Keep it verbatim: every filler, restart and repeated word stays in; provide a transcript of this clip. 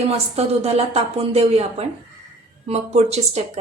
मस्त दुधाला तापून देऊया आपण, मग पुढची स्टेप.